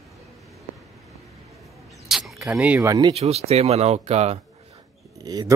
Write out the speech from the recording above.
కానీ ఇవన్నీ చూస్తే మన ఒక ఏదో.